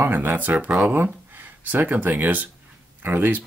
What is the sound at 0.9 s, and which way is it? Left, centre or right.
Speech, right.